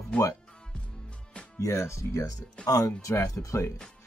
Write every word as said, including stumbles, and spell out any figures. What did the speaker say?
What? Yes, you guessed it. Undrafted players.